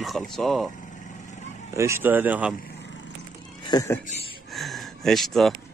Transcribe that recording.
خلصان. قشطة يا محمد. قشطة.